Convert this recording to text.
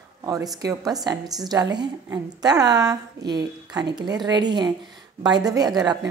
और इसके ऊपर सैंडविचेस डाले हैं एंड तड़ा, ये खाने के लिए रेडी हैं। By the way, अगर आपने